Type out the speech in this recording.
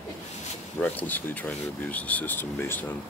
Recklessly trying to abuse the system based on